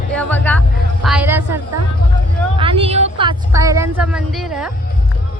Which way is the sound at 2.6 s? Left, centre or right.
Centre.